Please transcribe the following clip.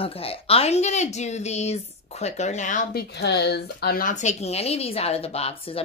Okay, I'm going to do these quicker now because I'm not taking any of these out of the boxes.